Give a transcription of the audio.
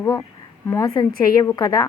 మోసం చెయ్యవు కదా?